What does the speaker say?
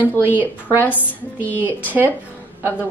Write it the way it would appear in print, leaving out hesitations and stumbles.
Simply press the tip of the